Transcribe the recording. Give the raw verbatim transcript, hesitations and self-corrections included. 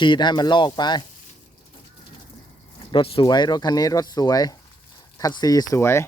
ฉีดให้มันลอกไป รถสวย รถคันนี้รถสวย คัสซีสวย